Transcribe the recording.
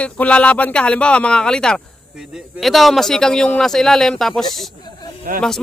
Kung lalaban ka, halimbawa mga kalitar. Ito, masikang yung nasa ilalim, tapos mas